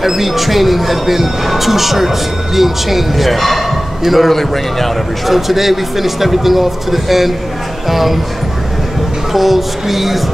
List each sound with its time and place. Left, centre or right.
0.0 s speech: centre
4.3 s a man's voice: centre
5.2 s speech: centre
9.3 s speech: centre